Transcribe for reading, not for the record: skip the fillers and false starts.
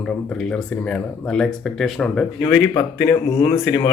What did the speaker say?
Thriller സിനിമയാണ്. നല്ല expectation ഉണ്ട്. ജനുവരി 10-ന് 3 സിനിമകൾ.